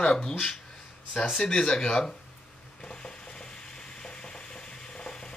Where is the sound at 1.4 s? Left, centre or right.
Centre.